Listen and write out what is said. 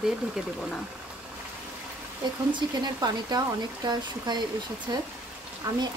দিয়ে ঢেকে দেব না। এখন চিকেনের পানিটা অনেকটা শুকায় এসেছে। আমি